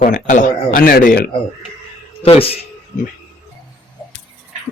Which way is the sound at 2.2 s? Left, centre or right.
Left.